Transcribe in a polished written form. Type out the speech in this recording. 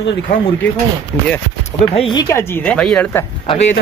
तो दिखाओ मुर्गे को। ये अबे भाई ये क्या चीज है भाई? लड़ता है अबे ये तो।